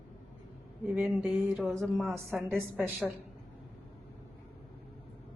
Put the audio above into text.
ఇవండి ఈరోజు మా సండే స్పెషల్.